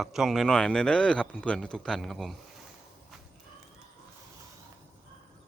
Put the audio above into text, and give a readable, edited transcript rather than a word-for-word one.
ากช่องน้อยๆเด้อครับเพื่อนๆทุกท่านครับผม